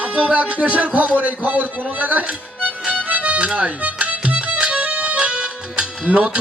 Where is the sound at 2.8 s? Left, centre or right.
Right.